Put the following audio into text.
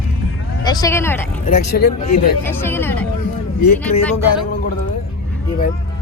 രക്ഷകനോടെ. രക്ഷകൻ ഇത്. രക്ഷകനോടെ. ഈ ക്രീമും കാര്യങ്ങളും കൊടുത്തത് ഇവൻ.